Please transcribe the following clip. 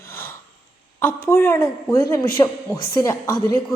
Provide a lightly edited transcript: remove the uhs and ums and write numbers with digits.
അപ്പോഴാണ് ഒരു നിമിഷം മുഹ്സിന അതിനെക്കുറിച്ച്.